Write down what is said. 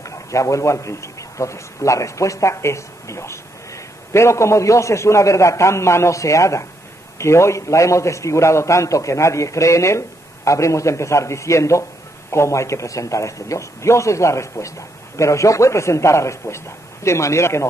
Ya vuelvo al principio. Entonces, la respuesta es Dios. Pero como Dios es una verdad tan manoseada que hoy la hemos desfigurado tanto que nadie cree en él, habremos de empezar diciendo cómo hay que presentar a este Dios. Dios es la respuesta, pero yo puedo presentar la respuesta de manera que no.